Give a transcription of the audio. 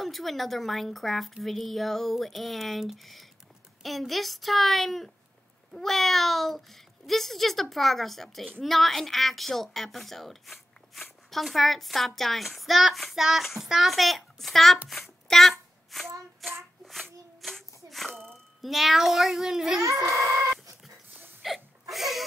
Welcome to another Minecraft video, and this time, well, this is just a progress update, not an actual episode. PunkPirate, stop dying. Stop, stop, stop it. Stop, stop. I'm practically invincible. Now are you invincible?